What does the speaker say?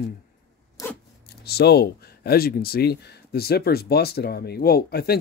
So, as you can see, the zipper's busted on me. Well, I think